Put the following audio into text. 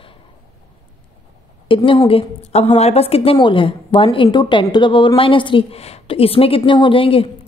इतने हो गए। अब हमारे पास कितने मोल है, 1 into 10 to the power -3, तो इसमें कितने हो जाएंगे?